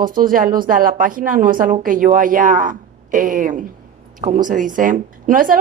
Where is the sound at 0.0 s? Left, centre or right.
Right.